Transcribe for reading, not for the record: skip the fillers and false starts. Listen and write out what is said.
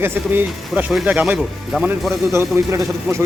গেছে তুমি পুরো শরীরটা ঘামাইবো, ঘামানোর পরে কিন্তু তুমি প্লেটের সাথে তোমার শরীর।